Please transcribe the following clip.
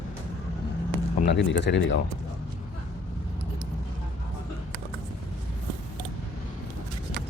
ชำนาญเทคนิคก็ใช้เทคนิคเอา